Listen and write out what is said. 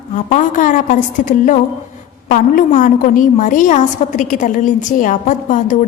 అపాకార పరిస్థితుల్లో పనులు మానుకొని మరీ ఆసుపత్రికి తరలించే ఆపద్బాంధవుడు.